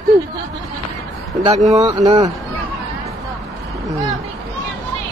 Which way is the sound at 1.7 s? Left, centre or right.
Right.